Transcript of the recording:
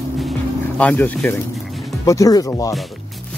I'm just kidding, but there is a lot of it.